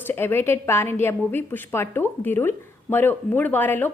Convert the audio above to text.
Awaited pan India movie Pushpa 2 the rule మరో 3 వారాల్లో.